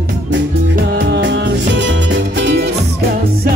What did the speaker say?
Ухожу, я сказал.